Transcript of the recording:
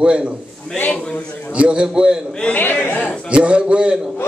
Bueno. Dios es bueno. Dios es bueno.